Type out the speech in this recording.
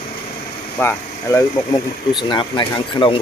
បាទឥឡូវបុកមុខទស្សនាផ្នែកខាងក្នុង។